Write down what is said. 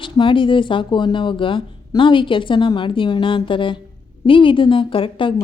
ಅಷ್ಟು ಮಾಡಿದರೆ ಸಾಕು ಅನ್ನೋವಾಗ ನಾವು ಈ ಕೆಲಸನ ಮಾಡ್ತೀವಣ್ಣ ಅಂತಾರೆ. ನೀವು ಇದನ್ನು ಕರೆಕ್ಟಾಗಿ.